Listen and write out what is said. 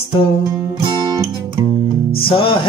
Stå. Så.